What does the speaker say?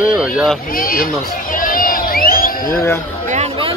Ya irnos. Miren, vean. Vean.